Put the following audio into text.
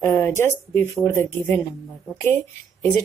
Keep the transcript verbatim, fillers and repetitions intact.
uh, just before the given number. Okay, is it?